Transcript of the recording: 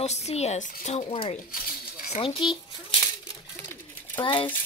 They'll see us. Don't worry. Slinky? Buzz?